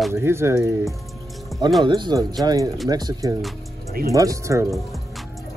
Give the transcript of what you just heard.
He's a, oh no, this is a giant Mexican musk turtle.